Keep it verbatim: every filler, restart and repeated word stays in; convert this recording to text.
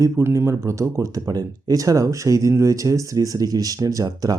পূর্ণিমার ব্রত করতে পারেন। এছাড়াও সেই দিন রয়েছে শ্রী শ্রীকৃষ্ণের যাত্রা।